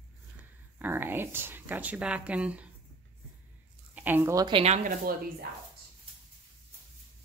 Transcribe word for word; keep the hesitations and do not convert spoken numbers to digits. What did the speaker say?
All right, got you back in angle. Okay, now I'm gonna blow these out.